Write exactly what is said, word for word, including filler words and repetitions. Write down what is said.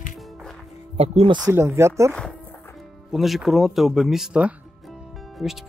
Ако има силен вятър, понеже короната е обемиста, вижте.